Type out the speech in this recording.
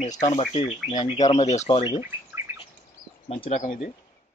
మీ ఇష్టాన్ని బట్టి మీ అంగీకారం మీద వేసుకోవాలి. ఇది మంచి రకం ఇది.